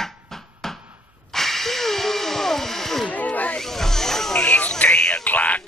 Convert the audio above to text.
It's 3 o'clock.